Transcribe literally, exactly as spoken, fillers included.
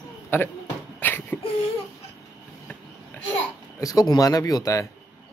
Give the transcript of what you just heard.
अरे इसको घुमाना भी होता है।